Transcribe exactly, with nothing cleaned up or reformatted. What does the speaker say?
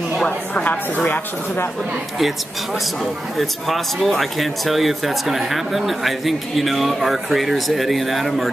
What perhaps his reaction to that would be? It's possible. It's possible. I can't tell you if that's gonna happen. I think, you know, our creators, Eddie and Adam, are